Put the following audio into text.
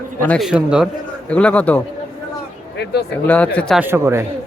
অনেক সুন্দর। এগুলো কত? এগুলো হচ্ছে 400 করে।